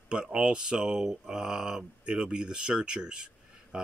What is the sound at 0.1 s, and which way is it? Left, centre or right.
Speech, centre.